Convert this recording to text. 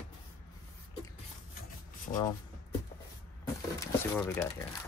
Well, let's see what we got here.